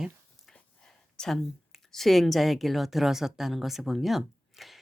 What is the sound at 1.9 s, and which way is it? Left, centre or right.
A woman's voice, centre.